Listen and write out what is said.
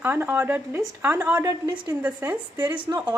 Unordered list. Unordered list in the sense there is no